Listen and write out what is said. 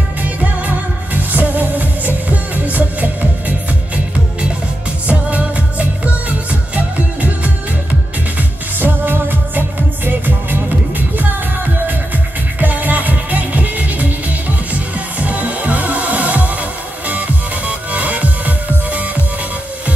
서짝꿍 서짝꿍 서짝꿍 서짝꿍 서짝꿍 새가 울기만 하면 떠나간 그리움이 몹시 나서.